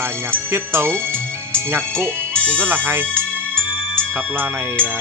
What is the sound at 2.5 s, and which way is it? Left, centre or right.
Speech, right.